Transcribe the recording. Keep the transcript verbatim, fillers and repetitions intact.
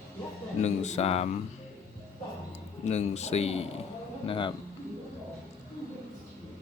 หนึ่งสาม หนึ่งสี่นะครับ